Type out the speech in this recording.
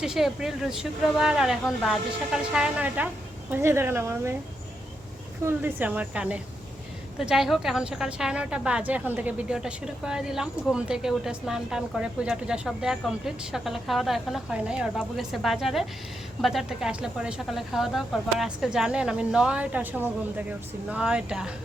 25শে April, রোজ শুক্রবার, আর এখন বাজে সকাল 9:30। এই যে দেখেন আমার মেয়ে ফুল দিছে আমার কানে। তো যাই হোক, এখন সকাল 9:30 বাজে, এখন থেকে ভিডিওটা শুরু করে দিলাম। ঘুম থেকে উঠে স্নান টান করে পূজা টুজা সব দেওয়া কমপ্লিট। সকালে খাওয়া দাওয়া এখনও হয় নাই, আর বাবু গেছে বাজারে, বাজার থেকে আসলে পরে সকালে খাওয়া দাওয়া করবো। আর আজকে জানেন আমি 9টার সময় ঘুম থেকে উঠছি, 9টা।